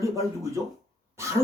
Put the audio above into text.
바로 누구죠? 바로.